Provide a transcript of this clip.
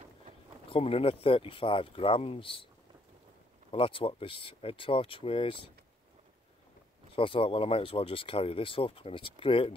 Coming in at 35 grams. Well, that's what this Headtorch weighs. So I thought, well, I might as well just carry this up, and it's great and